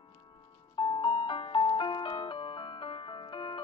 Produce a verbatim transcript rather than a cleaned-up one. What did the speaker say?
(no speech)